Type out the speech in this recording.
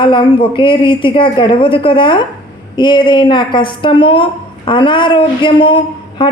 కాలం ఒకే రీతిగా గడవదు కదా. ఏదైనా కష్టమో అనారోగ్యమో.